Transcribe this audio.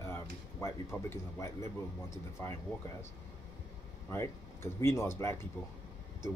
white Republicans and white liberals want to define woke as, right? Because we know as black people, the